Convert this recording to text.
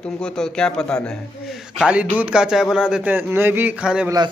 तुमको तो क्या पता नहीं है, खाली दूध का चाय बना देते हैं, नहीं भी खाने वाला।